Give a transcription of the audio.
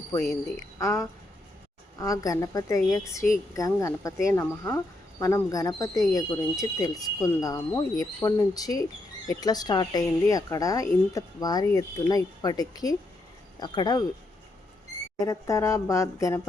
పోయింది. ఆ గణపతయ్య శ్రీ గం గణపతే నమః. మనం గణపతయ్య గురించి తెలుసుకుందాము. ఎప్పటి నుంచి ఎట్లా స్టార్ట్ అయింది, అక్కడ ఇంత భారీ ఎత్తున ఇప్పటికీ అక్కడ ఖైరతాబాద్ గణపతి.